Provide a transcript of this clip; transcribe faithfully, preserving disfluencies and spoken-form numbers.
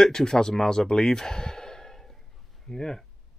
thirty-two thousand miles, I believe. Yeah.